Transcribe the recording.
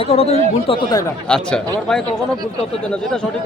কোনোদিন ভুল তথ্য দেয় না। আচ্ছা। আমার ভাই কখনো ভুল তথ্য দেয় না, যেটা সঠিক।